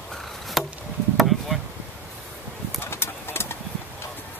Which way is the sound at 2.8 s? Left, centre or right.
Left.